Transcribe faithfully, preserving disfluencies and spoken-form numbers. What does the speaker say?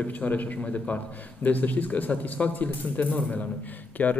Picioare și așa mai departe. Deci să știți că satisfacțiile sunt enorme la noi. Chiar.